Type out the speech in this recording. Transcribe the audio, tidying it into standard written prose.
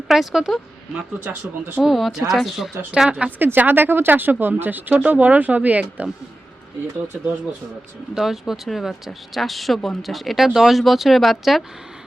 Price কত? মাত্র 450। ও আচ্ছা, আজকে যা দেখাবো 450, ছোট বড় সবই একদম। এটা হচ্ছে 10 বছর বাচ্চা। 10 বছরের বাচ্চা 450। এটা 10 বছরের বাচ্চার।